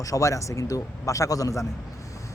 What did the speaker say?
সবার আছে, কিন্তু ভাষা কজন জানে?